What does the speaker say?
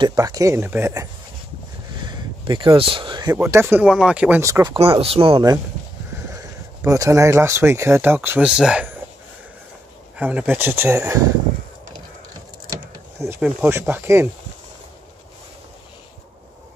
It back in a bit, because it definitely wasn't like it when Scruff come out this morning, but I know last week her dogs was having a bit at it. It's been pushed back in.